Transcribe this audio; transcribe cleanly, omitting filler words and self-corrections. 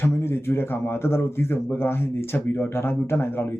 ထမင်းလေးတွေကျွေးတဲ့ခါမှာတက်တက်လို့သီးစုံပွဲကဟင်းတွေချက်ပြီးတော့ဒါတာမျိုးတတ်နိုင်တဲ့လောက်လေး။